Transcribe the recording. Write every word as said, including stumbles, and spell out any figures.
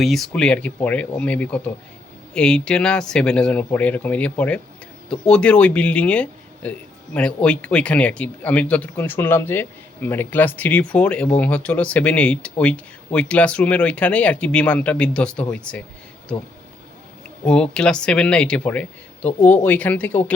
স্কুলে আর কি পড়ে। ও মেবি কত এইটে না সেভেনে যেন পড়ে, এরকম এরিয়া পড়ে। তো ওদের ওই বিল্ডিংয়ে, মানে ওই ওইখানে আর কি, আমি যতক্ষণ শুনলাম যে মানে class three four এবং হচ্ছে হলো সেভেন এইট, ওই ওই ক্লাসরুমের ওইখানেই আর কি বিমানটা বিধ্বস্ত হয়েছে। তো ও ক্লাস সেভেন না এইটে পড়ে, তো ও ওইখান থেকে ও।